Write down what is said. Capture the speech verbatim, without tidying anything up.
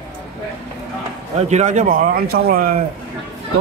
Đây, chị ra chứ bỏ ăn xong rồi.